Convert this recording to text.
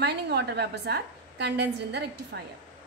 Remaining water vapors are condensed in the rectifier.